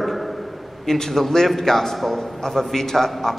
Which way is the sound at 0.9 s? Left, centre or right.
Centre.